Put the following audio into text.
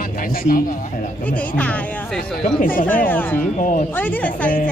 養師，係啦，咁呢幾大啊？咁其實咧，我自己嗰個我呢啲係細隻。